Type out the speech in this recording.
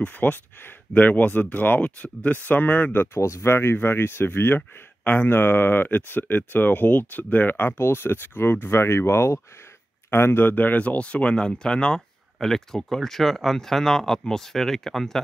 To frost. There was a drought this summer that was very, very severe, and it holds their apples. It's grown very well. And there is also an antenna, electroculture antenna, atmospheric